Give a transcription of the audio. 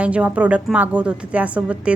जेव्हा प्रोडक्ट मागवतो तर त्यासोबत ते.